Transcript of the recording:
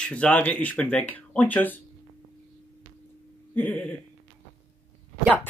Ich sage, ich bin weg und tschüss. Ja.